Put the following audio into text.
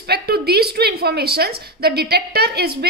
Respect to these two informations, the detector is